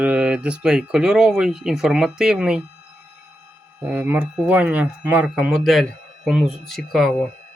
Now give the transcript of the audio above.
Дисплей кольоровий, інформативний. Маркування, марка, модель, кому цікаво.